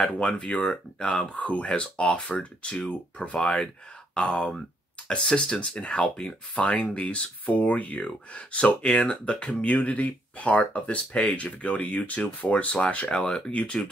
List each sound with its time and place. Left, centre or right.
0.0 s speech: left
1.4 s speech: left
2.6 s speech: left